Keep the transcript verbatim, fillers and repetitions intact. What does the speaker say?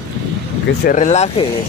Que se relaje.